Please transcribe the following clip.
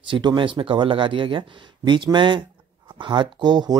सीटों में इसमें कवर लगा दिया गया। बीच में हाथ को होल्ड।